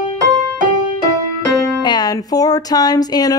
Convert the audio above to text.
And 4 times in a